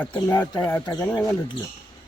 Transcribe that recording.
അത്തക്കനെ ഞാൻ കണ്ടിട്ടില്ല.